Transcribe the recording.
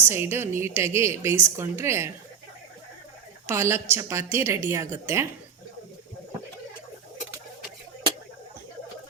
Side ನೀಟಾಗಿ ಬೇಯಿಸ್ಕೊಂಡ್ರೆ ಪಾಲಕ್ ಚಪಾತಿ ರೆಡಿಯಾಗುತ್ತೆ.